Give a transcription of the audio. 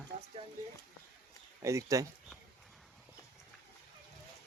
এই দিকটায়।